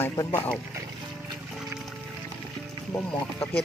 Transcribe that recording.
เพิ่นบ่เอา บ่เหมาะกับเฮ็ด